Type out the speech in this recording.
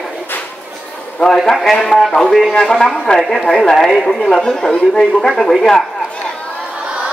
Rồi các em đội viên có nắm về cái thể lệ cũng như là thứ tự dự thi của các đơn vị chưa?